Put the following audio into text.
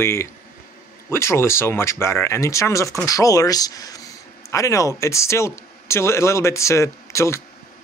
Literally so much better. And in terms of controllers, I don't know, it's still a little bit too.